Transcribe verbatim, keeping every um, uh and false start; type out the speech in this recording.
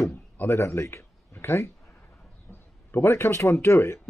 and they don't leak, okay? But when it comes to undo it,